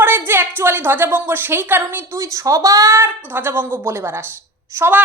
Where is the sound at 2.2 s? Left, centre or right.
Right.